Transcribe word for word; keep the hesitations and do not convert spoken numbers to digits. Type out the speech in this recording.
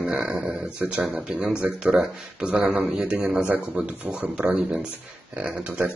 Zwyczajne pieniądze, które pozwalają nam jedynie na zakup dwóch broni, więc tutaj w